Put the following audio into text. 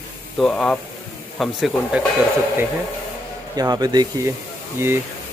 तो आप हमसे कांटेक्ट कर सकते हैं। यहाँ पे देखिए ये।